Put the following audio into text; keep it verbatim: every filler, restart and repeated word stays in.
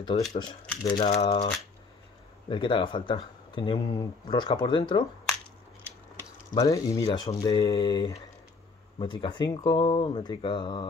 Todos estos, de la del que te haga falta. Tiene un rosca por dentro, ¿vale? Y mira, son de métrica cinco, métrica.